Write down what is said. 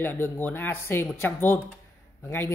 Là đường nguồn AC 100V. Và ngay bên.